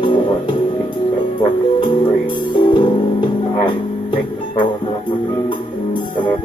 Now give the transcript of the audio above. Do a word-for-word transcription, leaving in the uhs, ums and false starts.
Four, take step forward and three. Five, take control over me. Seven.